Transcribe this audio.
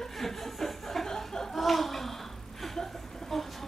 啊。